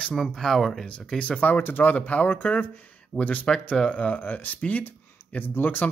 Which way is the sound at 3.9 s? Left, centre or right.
Left.